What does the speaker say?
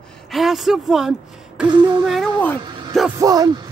Have some fun, because no matter what, the fun